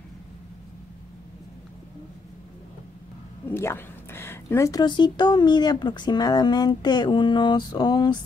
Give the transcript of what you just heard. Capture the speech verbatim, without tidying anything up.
Ya. Nuestro osito mide aproximadamente unos once.